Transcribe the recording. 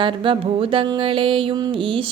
സർവഭൂതങ്ങളെയും.